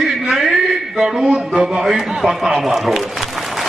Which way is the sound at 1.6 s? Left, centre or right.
Centre.